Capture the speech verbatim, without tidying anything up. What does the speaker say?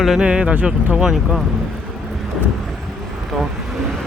내내 날씨가 좋다고 하니까 또.